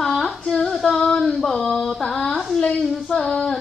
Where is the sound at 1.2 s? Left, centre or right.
Centre.